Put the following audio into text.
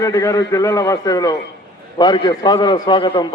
రెడ్డి గారు జిల్లాల వాస్తవ్యులు, వారికి సాదర స్వాగతం.